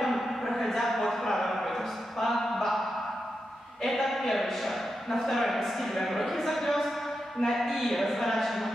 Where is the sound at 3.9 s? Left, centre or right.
Centre.